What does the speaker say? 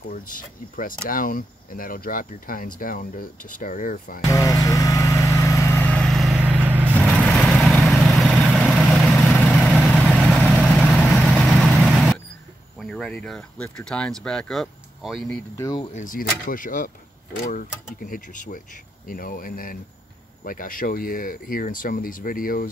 You press down and that'll drop your tines down to start aerifying. When you're ready to lift your tines back up, all you need to do is either push up or you can hit your switch, you know, and then like I show you here in some of these videos,